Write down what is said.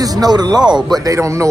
Just know the law, but they don't know.